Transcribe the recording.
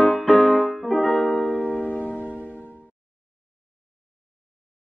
(no speech)